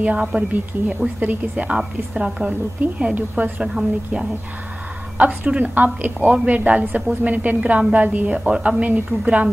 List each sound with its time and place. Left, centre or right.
0.0 s a woman's voice: centre
3.2 s a woman's voice: right
3.6 s a woman's voice: centre